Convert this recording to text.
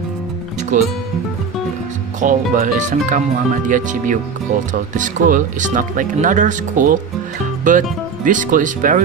School called by SMK Muhammadiyah Cibiuk. Although the school is not like another school, but this school is very